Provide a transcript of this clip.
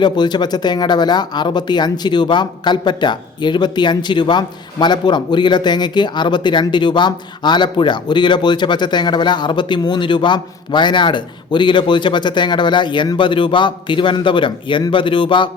Kilo പൊതിച്ച പച്ചത്തേങ്ങയുടെ വില 65 രൂപ. കൽപ്പറ്റ 75 രൂപ. മലപ്പുറം 1 കിലോ തേങ്ങയ്ക്ക് 62 രൂപ. ആലപ്പുഴ 1 കിലോ പൊതിച്ച പച്ചത്തേങ്ങയുടെ വില 63 രൂപ. വയനാട് 1 കിലോ പൊതിച്ച പച്ചത്തേങ്ങയുടെ വില 80 രൂപ. തിരുവനന്തപുരം 80 രൂപ.